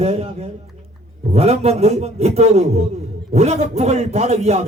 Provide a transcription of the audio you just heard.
வலம் வந்து இப்போது உலக புகழ் பாடகியாக.